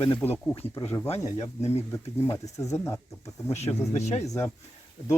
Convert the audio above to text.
Не було кухні проживання, я б не міг би підніматися. Це занадто, тому що зазвичай за